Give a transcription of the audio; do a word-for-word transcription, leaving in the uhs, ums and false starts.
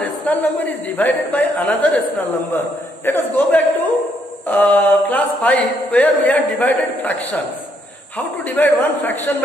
Rational number is divided by another rational number. Let us go back to uh, class five, where we had divided fractions. How to divide one fraction?